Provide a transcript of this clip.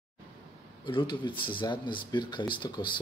Ludovic zadnja zbirka Iztoka.